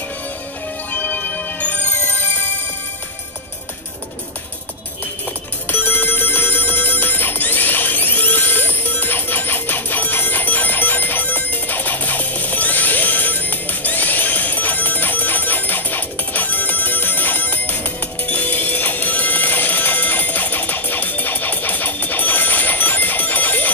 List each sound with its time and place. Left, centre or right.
0.9 s music: left
5.7 s music: left